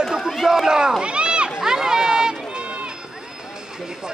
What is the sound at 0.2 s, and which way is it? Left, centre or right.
Run, centre.